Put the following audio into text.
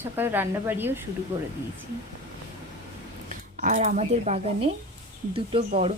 সকাল রান্নাবাড়িও শুরু করে দিয়েছি। আর আমাদের বাগানে দুটো বড়